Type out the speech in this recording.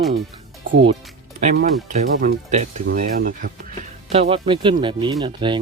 ขูดให้มั่นใจว่ามันแตะถึงแล้วนะครับ ถ้าวัดไม่ขึ้นแบบนี้เนี่ยแสดง